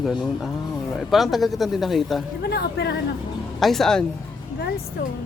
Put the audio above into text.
Ganun. Ah, alright. Parang tagal kitang din nakita. Di ba na-operahan ako? Ay, saan? Gallstone.